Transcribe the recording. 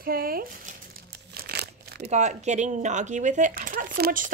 Okay. We got Getting Naugy with It. I got so much stuff.